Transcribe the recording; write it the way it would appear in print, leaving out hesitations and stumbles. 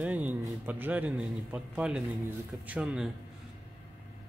Не поджаренные, не подпаленные, не закопченные.